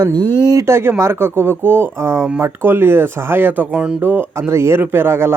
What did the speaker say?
ನೀಟಾಗಿ ಮಾರ್ಕ್ ಹಾಕೋಬೇಕು. ಮಟ್ಕೋಲಿ ಸಹಾಯ ತಗೊಂಡು, ಅಂದರೆ ಏರುಪೇರಾಗಲ್ಲ.